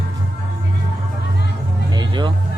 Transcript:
এই যে।